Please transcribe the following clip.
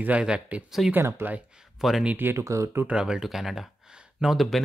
Visa is active, so you can apply for an ETA to go to travel to Canada. Now the